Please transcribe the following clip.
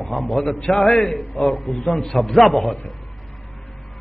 मुकाम बहुत अच्छा है और खुसूसन सब्ज़ा बहुत है।